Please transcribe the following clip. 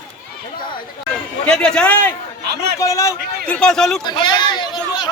কে দিয়েছে? এই, লুট করে নাও, তিরপল সহ লুট।